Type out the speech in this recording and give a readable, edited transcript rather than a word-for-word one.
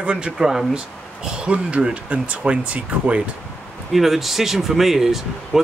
500 grams, 120 quid. You know, the decision for me is